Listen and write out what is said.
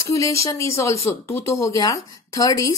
Emasculation is also, 2 तो हो गया. Third is